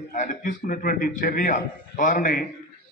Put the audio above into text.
ఆయన తీసుకున్నటువంటి చర్య ద్వారానే.